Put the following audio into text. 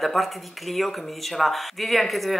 Da parte di Clio, che mi diceva: vivi anche tu in